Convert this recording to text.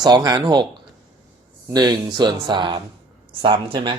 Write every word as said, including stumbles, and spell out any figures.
สองหารหก หนึ่งส่วนสามซ้ำใช่ไหม